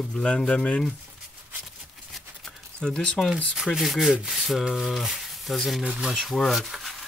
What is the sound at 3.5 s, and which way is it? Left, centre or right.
Sanding, centre.